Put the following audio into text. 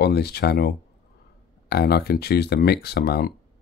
On this channel, and I can choose the mix amount.